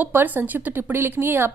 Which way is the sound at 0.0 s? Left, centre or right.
Right.